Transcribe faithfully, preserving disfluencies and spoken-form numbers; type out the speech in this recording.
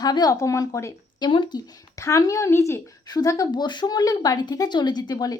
ভাবে অপমান করে। এমনকি ঠাম্মিও নিজে সুধাকে বসু মল্লিক বাড়ি থেকে চলে যেতে বলে।